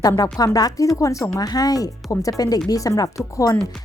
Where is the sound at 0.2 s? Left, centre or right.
Left.